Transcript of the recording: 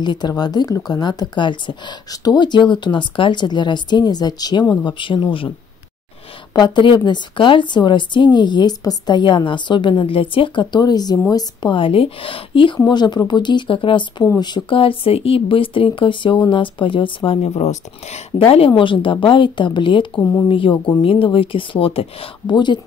Литр воды глюконата кальция. Что делает у нас кальций для растений? Зачем он вообще нужен? Потребность в кальции у растений есть постоянно, особенно для тех, которые зимой спали. Их можно пробудить как раз с помощью кальция, и быстренько все у нас пойдет с вами в рост. Далее можно добавить таблетку мумиё, гуминовые кислоты. Будет